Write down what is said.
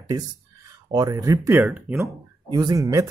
Or repaired, using